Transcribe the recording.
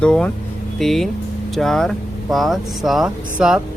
2, 3, 4, 5, 6, 7.